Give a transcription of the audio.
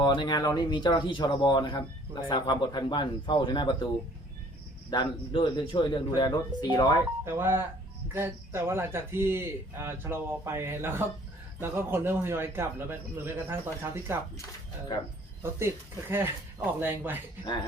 ในงานเรานี่มีเจ้าหน้าที่ชลบนะครับ รักษาความปลอดภัยบ้านเฝ้าที่หน้าประตู ดันด้วยช่วยเรื่องดูแลรถ 400 แต่ว่าหลังจากที่ชลวไปแล้วก็คนเริ่มทยอยกลับแล้วหรือแม้กระทั่งตอนเช้าที่กลับ ครับ รถติดก็แค่ออกแรงไป อ่า